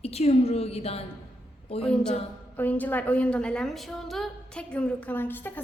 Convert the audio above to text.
İki yumruğu giden oyundan. Oyuncular oyundan elenmiş oldu. Tek yumruk kalan kişi de.